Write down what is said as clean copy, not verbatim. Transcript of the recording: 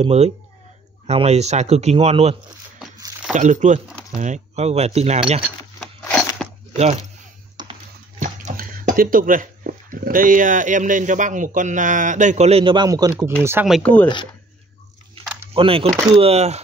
Mới. Hàng này xài cực kỳ ngon luôn, trợ lực luôn. Đấy, bác về tự làm nhá. Rồi, tiếp tục đây. Đây em lên cho bác một con, đây có lên cho bác một con cục sắt máy cưa này. Con này con cưa.